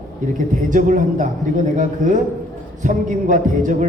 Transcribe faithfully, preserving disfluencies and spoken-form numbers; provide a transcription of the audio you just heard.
이렇게 대접을 한다. 그리고 내가 그 섬김과 대접을